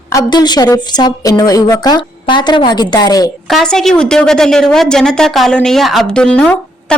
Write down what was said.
ಅಬ್ದುಲ್ ಶರೀಫ್ ಸಾಬ್ ಎನ್ನುವ ಯುವಕ ಪಾತ್ರವಾಗಿದ್ದಾರೆ. ಖಾಸಗಿ ಉದ್ಯೋಗದಲ್ಲಿರುವ ಜನತಾ ಕಾಲೋನಿಯ ಅಬ್ದುಲ್ನು.